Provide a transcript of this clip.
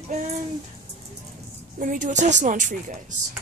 And let me do a test launch for you guys.